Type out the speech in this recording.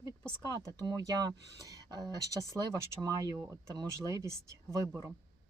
Відпускати. Тому я щаслива, що маю от можливість вибору.